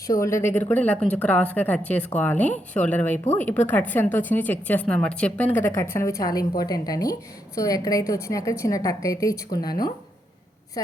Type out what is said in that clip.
Shoulder దగ్గర కూడా ఇలా కొంచెం క్రాస్గా కట్ చేసుకోవాలి షోల్డర్ వైపు. ఇప్పుడు కట్స్ ఎంత వచ్చినాయో చెక్ చేస్తున్నాను అనమాట. చెప్పాను కదా కట్స్ అనేవి చాలా ఇంపార్టెంట్ అని. సో ఎక్కడైతే వచ్చినాయి అక్కడ చిన్న టక్ అయితే ఇచ్చుకున్నాను.